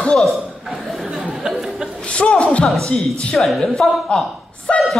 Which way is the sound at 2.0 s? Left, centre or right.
Left.